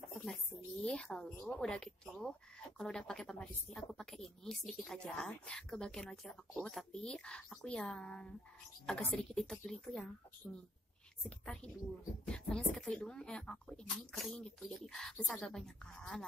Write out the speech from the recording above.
Pembersih. Lalu udah gitu, kalau udah pakai pembersih, aku pakai ini sedikit aja ke bagian wajah aku, tapi aku yang agak sedikit ditebelin itu yang ini sekitar hidung. Soalnya sekitar hidung yang aku ini kering gitu, jadi harus agak banyakan.